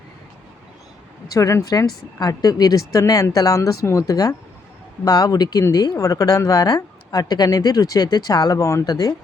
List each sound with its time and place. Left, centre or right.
1.3 s a woman's voice: left